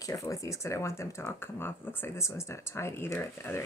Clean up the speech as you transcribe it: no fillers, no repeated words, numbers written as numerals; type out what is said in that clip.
Careful with these because I don't want them to all come off. It looks like this one's not tied either at the other